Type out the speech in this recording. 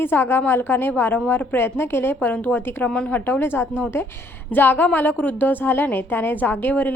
जागा मालकाने वारंवार प्रयत्न केले, परंतु अतिक्रमण हटवले जात नव्हते. जागा मालक वृद्ध झाल्याने त्याने जागेवरील.